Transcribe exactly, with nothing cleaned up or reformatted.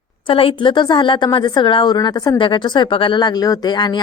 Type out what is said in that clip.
चला, इथलं तर झालं आता माझं सगळं आवरून. आता संध्याकाळच्या स्वयंपाकाला लागले होते आणि.